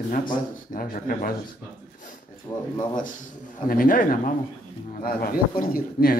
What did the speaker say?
17. Базовский. Да, ЖК Базовский. Это на вас? На меня и на маму. А, две квартиры? Не,